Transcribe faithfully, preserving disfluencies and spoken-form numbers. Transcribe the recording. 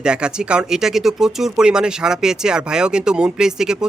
দেখাচ্ছি, কারণ এটা কিন্তু প্রচুর পরিমাণে সাড়া পেয়েছে। আর ভাইয়াও কিন্তু মুন প্লেস থেকে।